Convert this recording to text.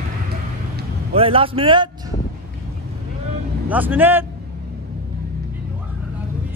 Alright, last minute. Last minute.